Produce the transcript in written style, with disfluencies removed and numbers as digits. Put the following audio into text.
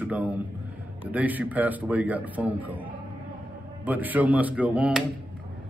Dome. The day she passed away, got the phone call. But the show must go on.